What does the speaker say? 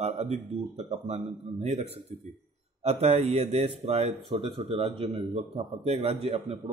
अधिक दूर तक अपना नियंत्रण नहीं रख सकती थी। अतः यह देश प्राय छोटे छोटे राज्यों में विभक्त था। प्रत्येक राज्य अपने।